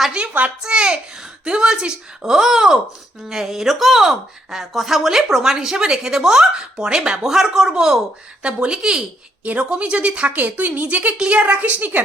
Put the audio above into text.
হাসি পাচ্ছে। তুই বলছিস ও এরকম কথা বলে প্রমাণ হিসেবে রেখে দেব, পরে ব্যবহার করব। তা বলি কি, এরকমই যদি থাকে তুই নিজেকে ক্লিয়ার রাখিসনি কেন?